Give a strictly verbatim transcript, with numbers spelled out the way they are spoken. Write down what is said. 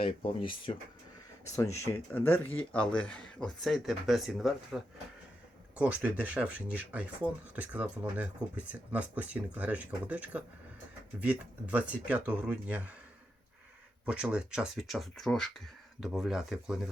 Повністю сонячної енергії, але оце йде без інвертора. Коштує дешевше, ніж iPhone. Хтось сказав, воно не купиться. У нас постійно гаряченька водичка. Від двадцять п'ятого грудня почали час від часу трошки додати, коли не.